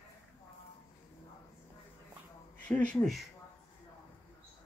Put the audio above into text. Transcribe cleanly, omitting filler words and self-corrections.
Šišmiš.